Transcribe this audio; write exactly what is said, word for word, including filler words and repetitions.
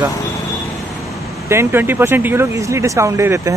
Ten twenty percent ये लोग easily discount दे देते हैं।